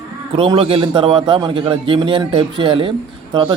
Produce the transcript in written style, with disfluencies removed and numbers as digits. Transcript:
క్రోమ్లోకి వెళ్ళిన తర్వాత మనకి ఇక్కడ జెమినీ అని టైప్ చేయాలి. తర్వాత.